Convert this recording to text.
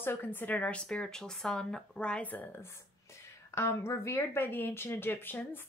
Also considered our spiritual sun rises. Revered by the ancient Egyptians,